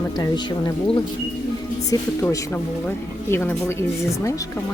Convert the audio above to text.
Пам'ятаю, чи вони були. Ці то точно були. І вони були і зі знижками.